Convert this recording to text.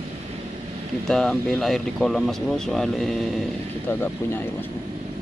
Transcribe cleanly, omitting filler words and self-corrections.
Kita ambil air di kolam Mas Bro, soalnya kita agak punya air Mas Bro.